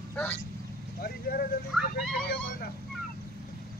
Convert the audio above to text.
बारिश जा रहा, जल्दी इसको फेंक के दिया मालटा।